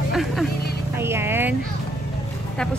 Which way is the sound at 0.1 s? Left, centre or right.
Centre.